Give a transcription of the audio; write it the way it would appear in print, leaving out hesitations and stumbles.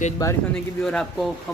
तेज बारिश होने की भी और आपको।